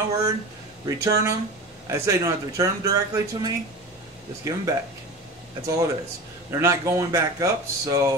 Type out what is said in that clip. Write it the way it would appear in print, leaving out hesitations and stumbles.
Word, return them. I say you don't have to return them directly to me. Just give them back. That's all it is. They're not going back up, so.